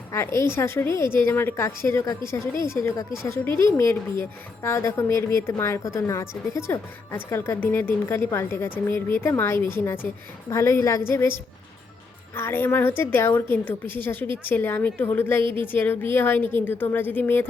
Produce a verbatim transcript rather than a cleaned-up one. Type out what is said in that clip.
আর এই শাশুড়ি, এই যে আমার কাক সেজো কাকি শাশুড়ি, এই সেজো কাকি শাশুড়িরই মেয়ের বিয়ে। তাও দেখো মেয়ের বিয়েতে মায়ের কত নাচ, দেখেছো? আজকালকার দিনের দিনকালই পাল্টে গেছে, মেয়ের বিয়েতে মাই বেশি নাচে। ভালোই লাগছে বেশ। আর আমার হচ্ছে দেওর কিন্তু, পিসি শাশুড়ির ছেলে। আমি একটু হলুদ লাগিয়ে দিয়েছি, আর বিয়ে হয়নি কিন্তু। তোমরা যদি মেয়ে।